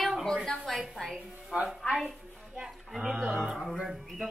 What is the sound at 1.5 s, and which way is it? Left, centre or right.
Music, right.